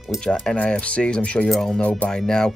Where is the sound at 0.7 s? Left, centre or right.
Left.